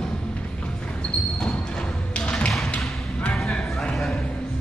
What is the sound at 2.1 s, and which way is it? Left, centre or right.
Tap, left.